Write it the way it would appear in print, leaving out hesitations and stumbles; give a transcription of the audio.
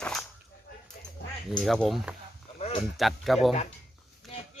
นี่ครับผม คนจัดครับผม